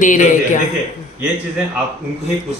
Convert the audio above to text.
दे रहे हैं क्या? देखिए, ये चीजें आप उनको ही पूछ।